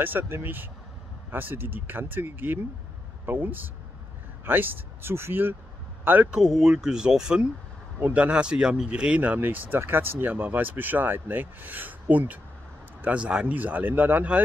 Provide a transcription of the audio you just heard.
Heißt das nämlich, hast du dir die Kante gegeben bei uns? Heißt zu viel Alkohol gesoffen und dann hast du ja Migräne am nächsten Tag, Katzenjammer, weiß Bescheid, ne? Und da sagen die Saarländer dann halt,